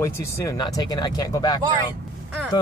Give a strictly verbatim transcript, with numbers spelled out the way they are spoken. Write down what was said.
Way too soon. Not taking it. I can't go back now. Uh.